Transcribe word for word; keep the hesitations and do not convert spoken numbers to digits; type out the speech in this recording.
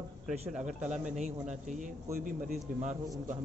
Pressure Agartala में नहीं होना चाहिए। कोई भी मरीज़ बीमार हो, उनको हम।